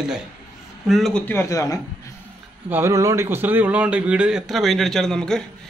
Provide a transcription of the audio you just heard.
അല്ലേ, ഫുള്ള് കുത്തി പറിച്ചതാണ്. അപ്പോൾ അവരുള്ളതുകൊണ്ട്, ഈ കുസൃതി ഉള്ളതുകൊണ്ട് ഈ വീട് എത്ര പെയിന്റ് അടിച്ചാലും നമുക്ക്.